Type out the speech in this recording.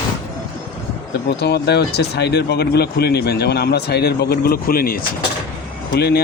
তো প্রথম অধ্যায় হচ্ছে সাইডের পকেটগুলো খুলে নেবেন। যেমন আমরা সাইডের পকেটগুলো খুলে নিয়েছি, খুলে নেওয়ার।